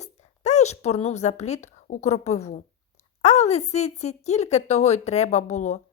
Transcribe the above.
Та й шпурнув за пліт у кропиву. А лисиці тільки того й треба було.